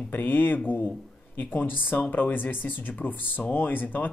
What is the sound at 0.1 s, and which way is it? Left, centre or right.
Speech, left.